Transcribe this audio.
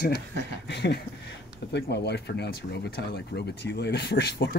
I think my wife pronounced Robitaille like Robitaille the first 4 or